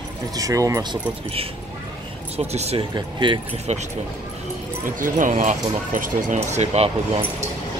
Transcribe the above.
Itt is a jól megszokott kis szoci székek, kékre festve. Itt ezek nagyon át vannak festve, ez nagyon szép állapotban.